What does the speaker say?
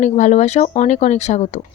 অনেক ভালোবাসা, অনেক অনেক স্বাগত।